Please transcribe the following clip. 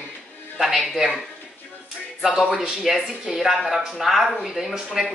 Da negde zadovoljiš i jezike i rad na računaru i da imaš tu neku.